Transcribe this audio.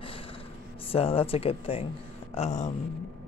So that's a good thing.